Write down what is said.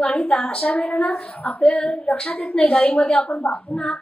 आणि अशा वेळेला ना आपल्या लक्षात येत नाही, घाईमध्ये आपण बापूंना.